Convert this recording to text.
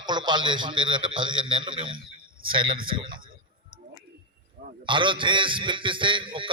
అప్పుల పాలు చేసి పేరు అంటే 15 ఏళ్ళు మేము సైలెన్స్గా ఉన్నాం. ఆ రోజు జేఏసీ పిలిపిస్తే ఒక్క